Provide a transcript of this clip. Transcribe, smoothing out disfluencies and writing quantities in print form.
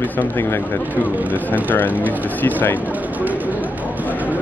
Something like that too, in the center and with the seaside.